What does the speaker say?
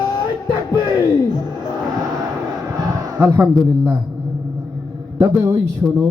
তাকবীর। আলহামদুলিল্লাহ। তবে ওই শোনো।